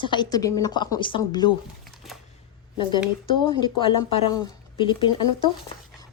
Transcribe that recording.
Saka ito din, may nakuha akong isang blue na ganito. Hindi ko alam, parang Philippine, ano to?